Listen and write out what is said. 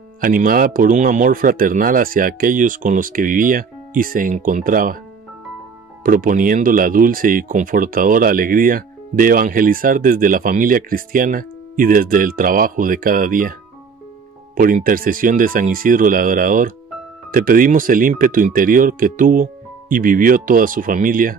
animada por un amor fraternal hacia aquellos con los que vivía y se encontraba, proponiendo la dulce y confortadora alegría de evangelizar desde la familia cristiana y desde el trabajo de cada día. Por intercesión de San Isidro Labrador, te pedimos el ímpetu interior que tuvo y vivió toda su familia.